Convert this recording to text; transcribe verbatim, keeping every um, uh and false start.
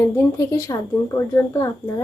দিন থেকে সাত দিন পর্যন্ত আপনারা।